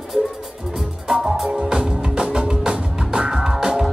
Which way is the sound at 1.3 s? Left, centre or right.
Centre.